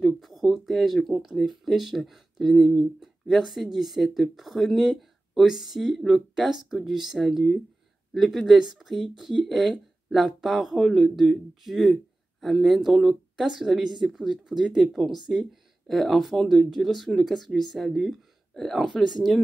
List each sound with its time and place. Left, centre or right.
0.0 s speech: centre